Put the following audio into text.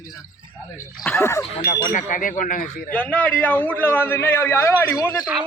கொண்டா கொண்டா கதையை கொண்டாங்க சீக்கிரம். என்னடி என் வீட்டுல வந்து எவாடி ஊந்துட்டு.